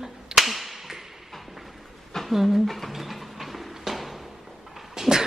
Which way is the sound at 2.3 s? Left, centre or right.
Centre.